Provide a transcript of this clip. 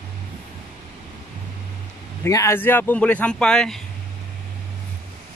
Dengan Axia pun boleh sampai.